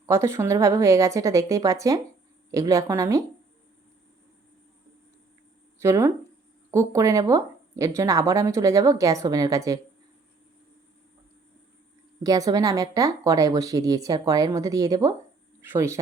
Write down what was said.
কত সুন্দরভাবে হয়ে গেছে এটা দেখতেই পাচ্ছেন। এগুলো এখন আমি চলুন কুক করে নেব। এর জন্য আবার আমি চলে যাব গ্যাস ওভেনের কাছে। গ্যাস ওভেনে আমি একটা কড়াই বসিয়ে দিয়েছি, আর কড়াইয়ের মধ্যে দিয়ে দেবো সরিষা।